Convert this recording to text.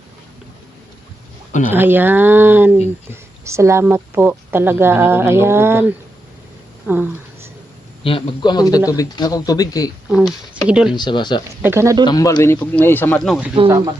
Ano? Ayan. Thank you. Salamat po talaga. Ah, ayan. Ah, Ya, magkuha magkita tubig. Ako tubig kay ah. Sige dul. sa basa. Daghan na dul. Tambal bini pag may samad no, kasi samad.